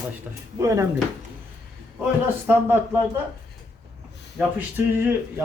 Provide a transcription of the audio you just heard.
Arkadaşlar. Bu önemli. O yüzden standartlarda yapıştırıcı.